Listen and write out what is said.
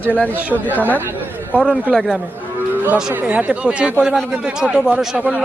জেলার ঈশ্বরদী থানার অরণখোলা গ্রামে। দর্শক, এই হাটে প্রচুর পরিমাণ কিন্তু ছোট বড় সকল।